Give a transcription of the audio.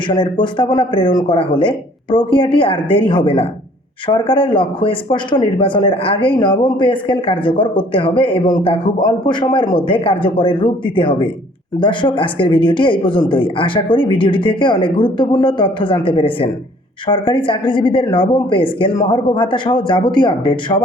কমিশনের প্রস্তাবনা প্রেরণ করা হলে প্রক্রিয়াটি আর দেরি হবে না। সরকারের লক্ষ্য স্পষ্ট, নির্বাচনের আগেই নবম পে স্কেল কার্যকর করতে হবে এবং তা খুব অল্প সময়ের মধ্যে কার্যকরের রূপ দিতে হবে। দর্শক, আজকের ভিডিওটি এই পর্যন্তই। আশা করি ভিডিওটি থেকে অনেক গুরুত্বপূর্ণ তথ্য জানতে পেরেছেন। সরকারি চাকরিজীবীদের নবম পে স্কেল, মহার্ঘ ভাতা সহ যাবতীয় আপডেট সবার।